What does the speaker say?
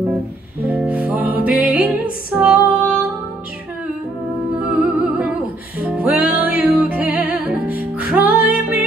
for being so true. Well, you can cry me.